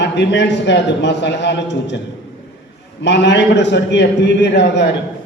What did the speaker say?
మా డిమాండ్స్ కాదు, మా సలహాలు సూచనలు. మా నాయకుడు స్వర్గీయ పివి రావు గారి.